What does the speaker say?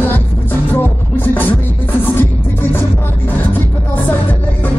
Life with your goal, with your dream, it's a scheme to get your money. Keep it all circulating.